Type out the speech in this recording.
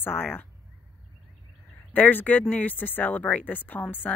Messiah. There's good news to celebrate this Palm Sunday.